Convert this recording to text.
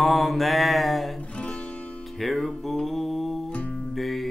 On that terrible day.